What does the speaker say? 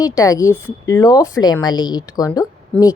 ನೀಟಾಗಿ ಲೋ ಫ್ಲೇಮಲ್ಲಿ ಇಟ್ಕೊಂಡು.